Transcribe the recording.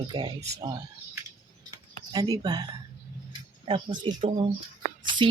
Guys, oh. Ah, di ba? Tapos itong